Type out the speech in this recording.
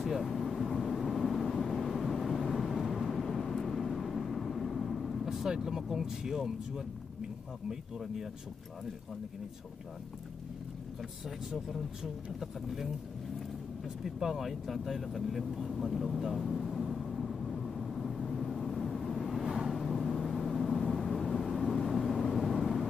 Sia. A side lama kawng chhia awm chuan min nghak mai tur a nia, chhuk tlan leh nghal nakin hei chho tlan. Kan side zawk a rawn chu tak kan leng speed pangngai in tlan ta ila kan leng phal hman lo ta.